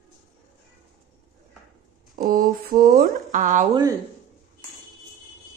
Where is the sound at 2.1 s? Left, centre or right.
Right.